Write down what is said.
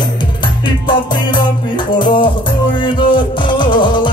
İpapina bir uydurdular.